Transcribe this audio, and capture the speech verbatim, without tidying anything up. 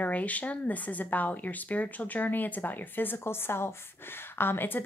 This is about your spiritual journey. It's about your physical self. Um, it's about